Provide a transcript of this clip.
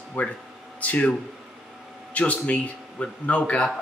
Where the two just meet with no gap.